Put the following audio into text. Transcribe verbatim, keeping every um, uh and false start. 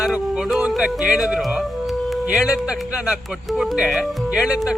ಕೊಡು ಅಂತ ಕೇಳಿದ್ರು. ಕೇಳಿದ ತಕ್ಷಣ ನಾ ಕೊಟ್ಬಿಟ್ಟೆ. ಕೇಳಿದ ತಕ್ಷಣ.